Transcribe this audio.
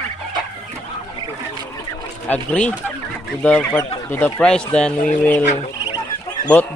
Agree to the price, then we will bought.